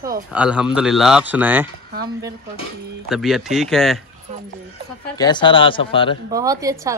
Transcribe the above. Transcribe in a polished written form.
अल्हम्दुलिल्लाह, आप सुनाएं? हम बिल्कुल ठीक। तबीयत ठीक है? हाँ जी। सफर कैसा रहा सफर? बहुत ही अच्छा।